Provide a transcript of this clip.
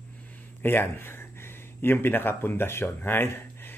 Ayan, yung pinakapundasyon. Ha?